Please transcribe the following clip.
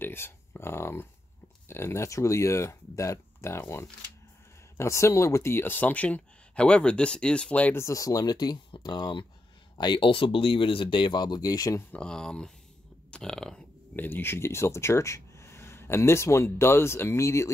Days. And that's really that one. Now, it's similar with the Assumption. However, this is flagged as a solemnity. I also believe it is a day of obligation. You should get yourself to church. And this one does immediately